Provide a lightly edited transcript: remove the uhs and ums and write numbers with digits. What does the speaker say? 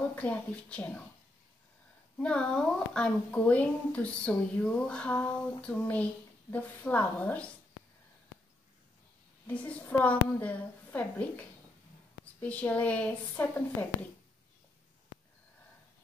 Creative Channel. Now I'm going to show you how to make the flowers. This is from the fabric, especially satin fabric.